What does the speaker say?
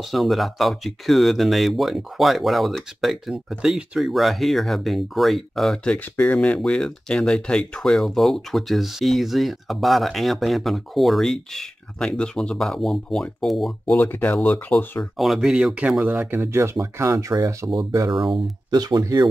Some that I thought you could, and they wasn't quite what I was expecting. But these three right here have been great to experiment with, and they take 12 volts, which is easy, about an amp, amp and a quarter each. I think this one's about 1.4. We'll look at that a little closer on a video camera that I can adjust my contrast a little better on. This one here